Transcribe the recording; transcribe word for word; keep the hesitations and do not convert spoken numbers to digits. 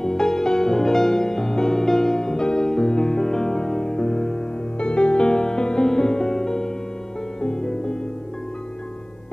(no speech)